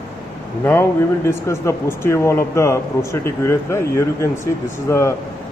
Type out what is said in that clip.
Now we will discuss the posterior wall of the prostatic urethra. Here you can see this is the